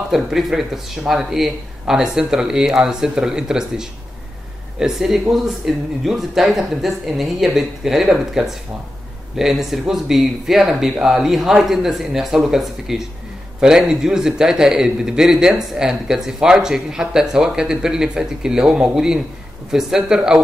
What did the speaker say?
أكتر ال peripheral interstitium عن الايه؟ عن السنترال إيه؟ عن ال central interstitium. ال silicosis ال nodules بتاعتها بتمتاز ان هي غالبا بت calcify، لأن ال silicosis فعلا بيبقى ليه high tendency انه يحصل له calcification، فلاقي ال nodules بتاعتها very dense and calcified. شايفين حتى سواء كانت ال perilymphatic اللي هو موجودين في ال center أو.